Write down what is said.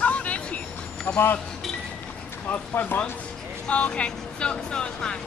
How old is he? About 5 months. Oh, okay. So is mine.